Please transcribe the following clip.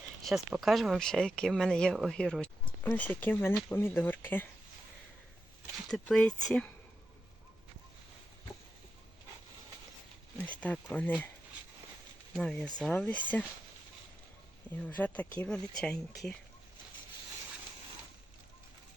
Зараз покажу вам ще, які в мене є огірочки. Ось які в мене помідорки у теплиці. Ось так вони нав'язалися. І вже такі величенькі.